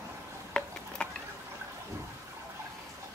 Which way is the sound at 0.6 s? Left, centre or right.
Centre.